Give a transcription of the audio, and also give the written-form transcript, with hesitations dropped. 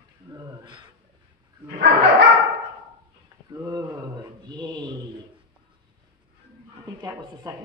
Good. Good. Good. Yay. I think that was the second.